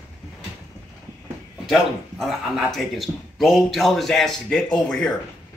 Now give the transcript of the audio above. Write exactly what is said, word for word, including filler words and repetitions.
I'm telling you, I'm not, I'm not taking this. Go tell his ass to get over here.